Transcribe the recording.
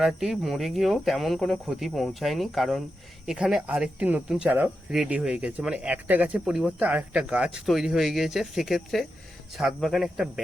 চারাটি মরে গিয়েও তেমন কোনো ক্ষতি পৌঁছায়নি, কারণ এখানে আরেকটি নতুন চারাও রেডি হয়ে গেছে। মানে একটা গাছের পরিবর্তে আরেকটা গাছ তৈরি হয়ে গিয়েছে। সেক্ষেত্রে ছাদ বাগানে একটা।